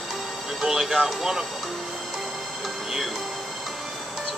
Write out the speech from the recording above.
We've only got one of them. And for you, it's a